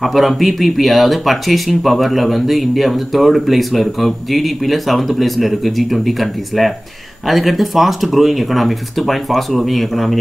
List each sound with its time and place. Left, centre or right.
0.0 s speech: centre